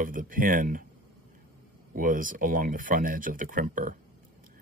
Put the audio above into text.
Of the pin was along the front edge of the crimper.